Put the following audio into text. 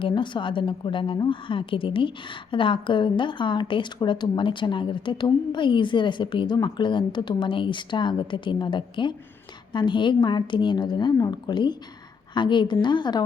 So ಅದನ್ನು ಕೂಡ ನಾನು ಹಾಕಿದ್ದೀನಿ. ಅದು ಹಾಕೋದ್ರಿಂದ ಆ ಟೇಸ್ಟ್ ಕೂಡ ತುಂಬಾ ಚೆನ್ನಾಗಿರುತ್ತೆ. ತುಂಬ ಈಸಿ ರೆಸಿಪಿ ಇದು, ಮಕ್ಕಳಿಗಂತೂ ತುಂಬಾ ಇಷ್ಟ ಆಗುತ್ತೆ ತಿನ್ನೋದಕ್ಕೆ. ನಾನು ಹೇಗೆ ಮಾಡ್ತೀನಿ ಅನ್ನೋದನ್ನು ನೋಡ್ಕೊಳ್ಳಿ. ಹಾಗೆ ಇದನ್ನು ರೌಂಡ್.